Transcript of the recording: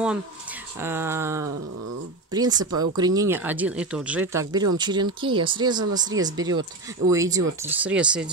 принцип укоренения один и тот же. Итак, берем черенки, я срезала, срез берет, ой, идет, срез идет.